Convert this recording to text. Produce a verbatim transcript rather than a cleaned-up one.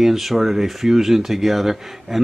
In sort of they fuse in together, and